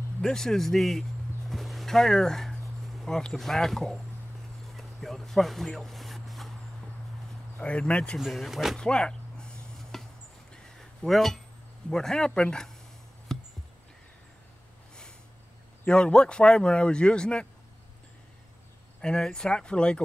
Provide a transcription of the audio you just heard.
This is the tire off the backhoe, you know, the front wheel. I had mentioned that it went flat. Well, what happened, you know, it worked fine when I was using it, and it sat for like a